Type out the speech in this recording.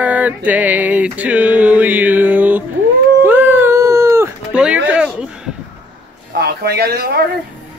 Birthday to you. Woo! Blow your toast. Oh, come on, you got to do it harder.